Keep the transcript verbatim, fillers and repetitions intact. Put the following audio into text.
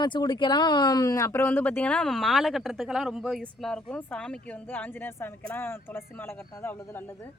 வச்சு குடிக்கலாம். அப்புறம் வந்து பார்த்திங்கன்னா மாலை கட்டுறதுக்கெல்லாம் ரொம்ப யூஸ்ஃபுல்லாக இருக்கும். சாமிக்கு வந்து ஆஞ்சநேயர் சாமிக்கெல்லாம் துளசி மாலை கட்டினது அவ்வளோ நல்லது.